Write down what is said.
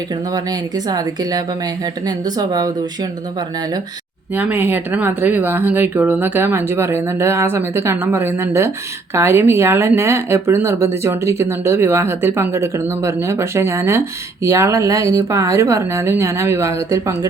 കഴിക്കണമെന്ന് പറഞ്ഞാൽ എനിക്ക് സാധിക്കില്ല. അപ്പം മേഹേട്ടൻ എന്ത് സ്വഭാവ ദൂഷ്യമുണ്ടെന്ന് പറഞ്ഞാലും ഞാൻ മേഹേട്ടനെ മാത്രമേ വിവാഹം കഴിക്കുള്ളൂ എന്നൊക്കെ മഞ്ജു പറയുന്നുണ്ട്. ആ സമയത്ത് കണ്ണൻ പറയുന്നുണ്ട്, കാര്യം ഇയാൾ എന്നെ എപ്പോഴും നിർബന്ധിച്ചുകൊണ്ടിരിക്കുന്നുണ്ട് വിവാഹത്തിൽ പങ്കെടുക്കണമെന്നും പറഞ്ഞ്. പക്ഷേ ഞാൻ ഇയാളല്ല, ഇനിയിപ്പോൾ ആര് പറഞ്ഞാലും ഞാൻ ആ വിവാഹത്തിൽ